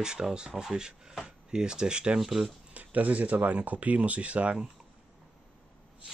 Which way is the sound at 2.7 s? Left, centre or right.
Right.